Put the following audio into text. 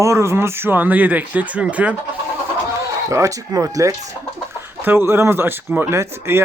Horozumuz şu anda yedekte çünkü açık motlet. Tavuklarımız da açık motlet. Eğer